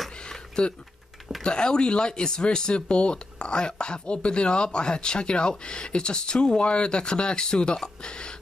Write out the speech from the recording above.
The LED light is very simple. I have opened it up, I have checked it out. It's just two wires that connects to the